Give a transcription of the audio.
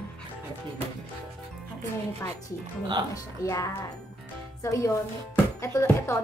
Ang ingay ni Pachi. Humingi na siya. Ayan. So, yun. Ito,